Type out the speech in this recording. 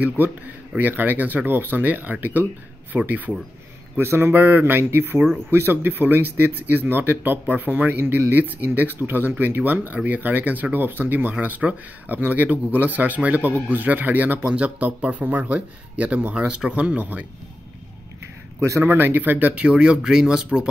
Code? আৰু ইয়াৰ correct এনচাৰটো option A, Article 44. Question number 94, which of the following states is not a top performer in the LEADS Index 2021? আৰু ইয়াৰ correct এনচাৰটো option D, Maharashtra. আপোনালোকে এইটো গুগলত search মাৰিলে পাব, Gujarat, Haryana, Punjab top performer হয়, ইয়াতে মহাৰাষ্ট্ৰখন নহয়। Question number 95, the theory of drain was.